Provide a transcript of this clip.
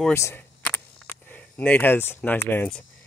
Course, Nate has nice Vans.